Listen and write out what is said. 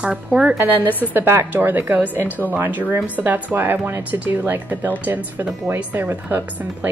Carport. And then this is the back door that goes into the laundry room. So that's why I wanted to do like the built-ins for the boys there with hooks and